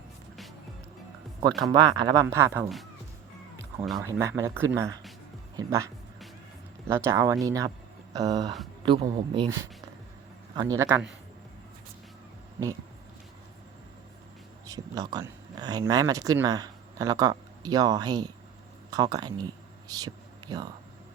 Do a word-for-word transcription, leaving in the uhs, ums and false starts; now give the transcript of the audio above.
กดคำว่าอัลบั้มภาพครับผม ของเราเห็นไหมมันจะขึ้นมา เห็นปะ เราจะเอาอันนี้นะครับ เอ่อรูปของผมเอง เอานี้แล้วกัน นี่ ชิบรอก่อน เห็นไหมมันจะขึ้นมา แล้วเราก็ย่อให้ เข้ากับอันนี้ ชิบย่อ